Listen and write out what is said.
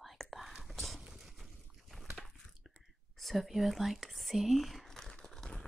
Like that. So if you would like to see.